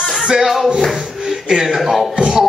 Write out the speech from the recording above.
Self in a